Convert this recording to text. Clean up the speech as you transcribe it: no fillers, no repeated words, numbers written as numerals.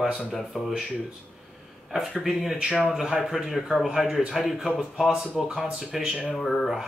Last time done photo shoots. After competing in a challenge with high protein or carbohydrates, how do you cope with possible constipation or